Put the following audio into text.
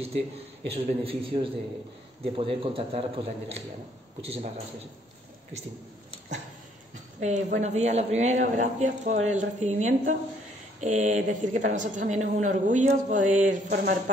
Esos beneficios de poder contratar, pues, la energía, ¿no? Muchísimas gracias, Cristina. Buenos días, lo primero, gracias por el recibimiento. Decir que para nosotros también es un orgullo poder formar